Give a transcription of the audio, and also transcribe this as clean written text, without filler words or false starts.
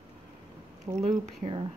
loop here.